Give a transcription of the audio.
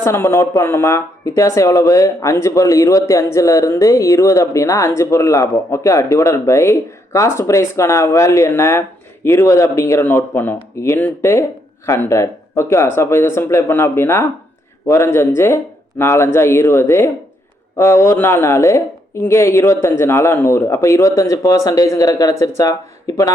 நம்ம நோட் பண்ணணுமா? வித்தியாசம் எவ்வளவு? 5 பொருள். 25லேருந்து 20 அப்படின்னா 5 பொருள் லாபம். Okay, divided by cost ப்ரைஸ்க்கான value என்ன? 20 அப்படிங்கிற நோட் பண்ணும், into 100. Okay, so அப்போ இதை சிம்ப்ளை பண்ணோம் அப்படின்னா ஒரு அஞ்சு அஞ்சு, நாலஞ்சா 20, ஒரு நாள் நாலு, இங்கே 25 நாளாக 100. அப்போ 25 பர்சன்டேஜுங்கிற கிடச்சிருச்சா? இப்போ நான்.